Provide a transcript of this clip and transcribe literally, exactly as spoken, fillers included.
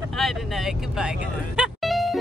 I don't know. Goodbye, guys.